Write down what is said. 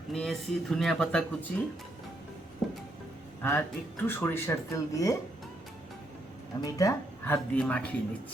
নিয়েছি ধনিয়া পাতা কুচি আর একটু সরিষার তেল দিয়ে আমি এটা হাত দিয়ে মাখিয়ে নিচ্ছি।